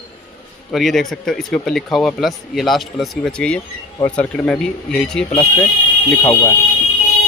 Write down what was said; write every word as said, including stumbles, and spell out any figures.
और ये देख सकते हो इसके ऊपर लिखा हुआ प्लस, ये लास्ट प्लस की बच गई है और सर्किट में भी यही चीज़ प्लस पे लिखा हुआ है।